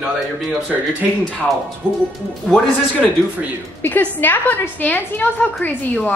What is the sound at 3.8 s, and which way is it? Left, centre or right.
A woman's voice, left.